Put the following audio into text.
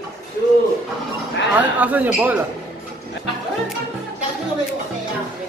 Two. Asan yung bola?